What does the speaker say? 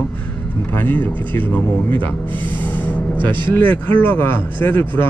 등판이 이렇게 뒤로 넘어옵니다. 자, 실내 컬러가 새들 브라운.